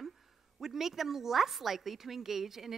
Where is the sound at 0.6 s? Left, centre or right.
Centre.